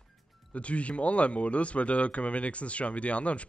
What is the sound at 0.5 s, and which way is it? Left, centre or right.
Speech, left.